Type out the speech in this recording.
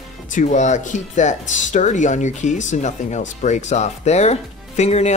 to keep that sturdy on your keys so nothing else breaks off there. Fingernail.